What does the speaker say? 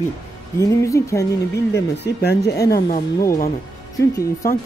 Bil. Dinimizin kendini bil demesi bence en anlamlı olanı. Çünkü insan